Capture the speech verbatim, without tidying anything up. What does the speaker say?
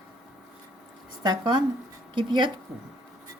Стакан кип'ятку.